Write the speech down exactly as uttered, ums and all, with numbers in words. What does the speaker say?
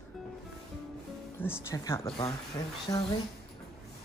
Let's check out the bathroom, shall we?